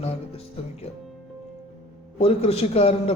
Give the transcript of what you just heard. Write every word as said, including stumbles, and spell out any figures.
ശ്രമിക്കാം. ഒരു കൃഷിക്കാരന്റെ.